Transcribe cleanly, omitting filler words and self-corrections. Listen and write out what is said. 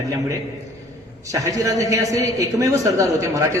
घडल्यामुळे शहाजीराजे हे असे एकमेव सरदार होते मराठे.